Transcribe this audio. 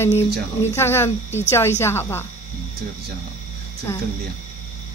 你看看比较一下好不好？嗯，这个比较好，这个更亮。